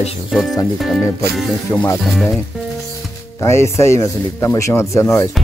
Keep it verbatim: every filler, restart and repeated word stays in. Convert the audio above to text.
Os outros amigos também podem vir filmar também. Então é isso aí, meus amigos. Tamo juntos, é nóis.